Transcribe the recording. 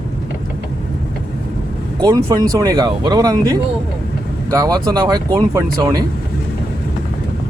कोण फणसवणे गाव, बरोबर आनंदी? हो. गावाचं नाव आहे कोण फणसवणे.